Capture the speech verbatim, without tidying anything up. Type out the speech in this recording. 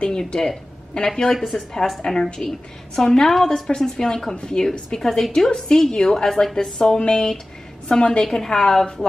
You did. And I feel like this is past energy. So now this person's feeling confused because they do see you as like this soulmate, someone they can have